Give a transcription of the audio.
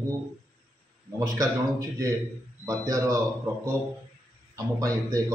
ନମସ୍କାର ଜଣାଉଛି ଯେ ବାତ୍ୟାର ପ୍ରକୋପ ଆମ ପାଇଁ ଏତେ।